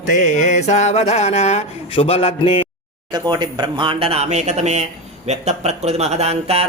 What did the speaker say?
ते సావధాన శుభలగ్నే. కోటి బ్రహ్మాండ నామేకతమే వ్యక్త ప్రకృతి మహదాంకార.